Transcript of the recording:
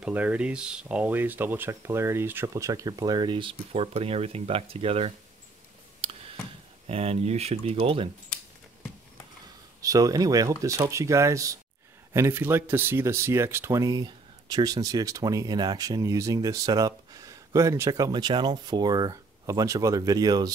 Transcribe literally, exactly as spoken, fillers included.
Polarities, always double check polarities, triple check your polarities before putting everything back together, and you should be golden. So anyway, I hope this helps you guys. And if you'd like to see the C X twenty, Cheerson C X twenty in action using this setup, go ahead and check out my channel for a bunch of other videos.